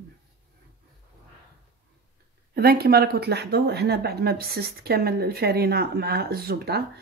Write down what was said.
إذا كما راكم تلاحظوا هنا بعد ما بسست كامل الفرينة مع الزبدة.